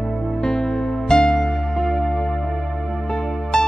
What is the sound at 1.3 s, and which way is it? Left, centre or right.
Music, centre.